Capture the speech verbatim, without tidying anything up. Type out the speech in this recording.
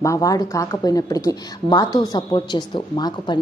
మా వాడు కాకపోయినప్పటికీ మాతో సపోర్ట్ చేస్తూ మాకు పని.